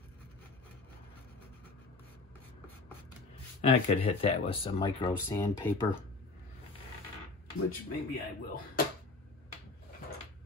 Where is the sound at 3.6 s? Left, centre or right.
Left.